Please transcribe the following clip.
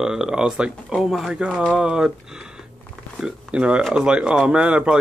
But I was like, oh my god. You know, I was like, oh man, I probably